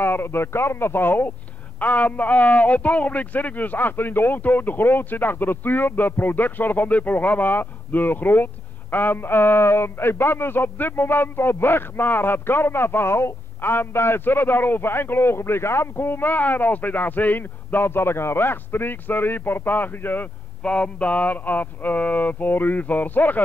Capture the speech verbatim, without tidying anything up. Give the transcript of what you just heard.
De carnaval. En uh, op het ogenblik zit ik dus achter in de auto. De Groot zit achter het stuur, de productor van dit programma, de Groot. En uh, ik ben dus op dit moment op weg naar het carnaval. En wij zullen daar over enkele ogenblikken aankomen. En als wij daar zijn, dan zal ik een rechtstreekse reportage van daaraf uh, voor u verzorgen.